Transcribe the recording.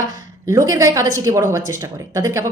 লোকের গায়ে কাদা ছিটিয়ে বড় হওয়ার চেষ্টা করে, তাদের।